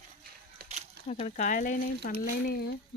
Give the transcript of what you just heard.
అక్కడ కాయలైనాయి, పండ్లైనాయి.